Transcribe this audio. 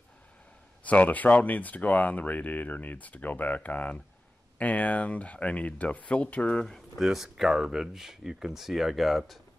So the shroud needs to go on, the radiator needs to go back on, and I need to filter this garbage. You can see I got